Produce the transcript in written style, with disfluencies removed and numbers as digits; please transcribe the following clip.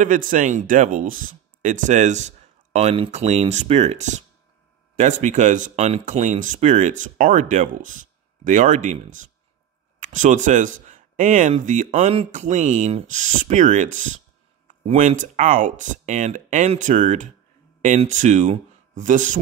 Of it saying devils, it says unclean spirits. That's because unclean spirits are devils. They are demons. So it says, and the unclean spirits went out and entered into the